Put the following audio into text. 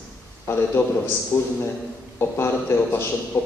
ale dobro wspólne oparte o